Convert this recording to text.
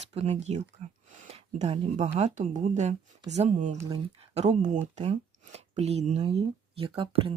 З понеділка. Далі багато буде замовлень, роботи плідної, яка принесе.